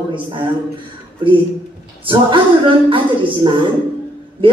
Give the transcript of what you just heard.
있어요. 우리 저 아들은 아들이지만.